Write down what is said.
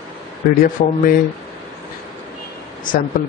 PDF form में sample.